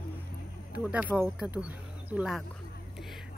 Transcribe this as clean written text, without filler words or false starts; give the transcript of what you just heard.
Toda a volta do lago.